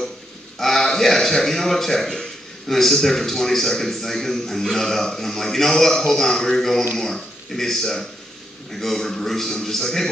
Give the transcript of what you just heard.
Yeah, check. You know what? Check it. And I sit there for 20 seconds thinking, I nut up, and I'm like, you know what? Hold on, we're gonna go one more. Give me a sec. I go over to Bruce, and I'm just like, hey,